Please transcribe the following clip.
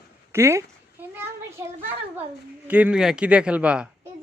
কি? এনে আমরা খেলবারও পারবো। কি কি দিয়ে খেলবা?